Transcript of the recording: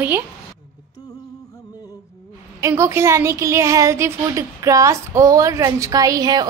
ये इनको खिलाने के लिए healthy food grass और रंजकाई है।